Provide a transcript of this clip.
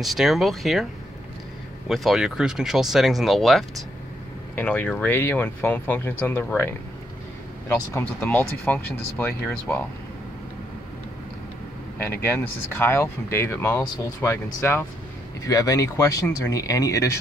Steering wheel here with all your cruise control settings on the left and all your radio and phone functions on the right. It also comes with the multifunction display here as well. And again, this is Kyle from David Miles Volkswagen South. If you have any questions or need any additional